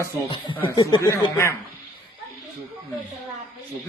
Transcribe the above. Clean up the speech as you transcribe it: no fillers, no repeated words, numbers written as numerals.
สูบ สูบอยู่ในห้องน้ำ สูบ